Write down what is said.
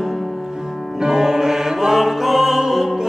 Kuoleman kautta.